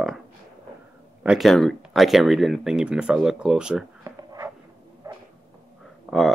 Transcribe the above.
I can't read anything even if I look closer.